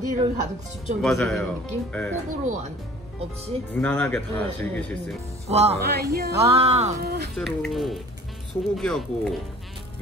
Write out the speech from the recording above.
어디를 가도 90점 맞아요. 정도 되는 느낌? 네. 호불호 없이? 무난하게 다 즐기실 수 있는. 와. 와. 실제로 소고기하고.